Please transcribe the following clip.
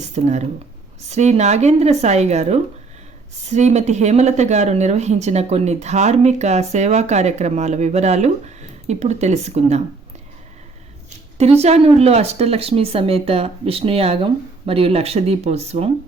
ఇస్తున్నారు. శ్రీ నాగేంద్ర సాయి గారు, శ్రీమతి హేమలత గారు నిర్వహించిన కొన్ని ధార్మిక సేవా కార్యక్రమాల వివరాలు ఇప్పుడు తెలుసుకుందాం. తిరుచానూరులో అష్టలక్ష్మి సమేత విష్ణుయాగం మరియు లక్షదీపోత్సవం.